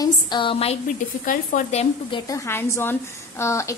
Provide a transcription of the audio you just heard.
Might be difficult for them to get a hands-on.